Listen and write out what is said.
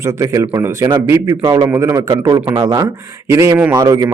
சத்து ஹெல்ப் பண்ணுது. ஏன்னா பிபி ப்ராப்ளம் வந்து நம்ம கண்ட்ரோல் பண்ணாதான் இதயமும் ஆரோக்கியமாக.